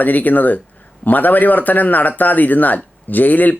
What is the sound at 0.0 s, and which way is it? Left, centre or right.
Speech, left.